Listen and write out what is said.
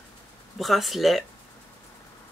Bracelet.